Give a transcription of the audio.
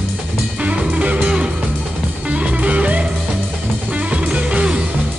(no speech)